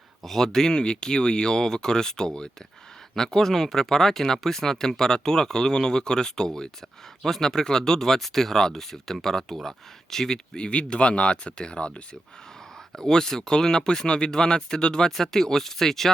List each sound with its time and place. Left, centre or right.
0.2 s speech: centre
7.3 s speech: centre
10.2 s speech: left
10.7 s speech: left
13.0 s speech: centre
15.1 s speech: centre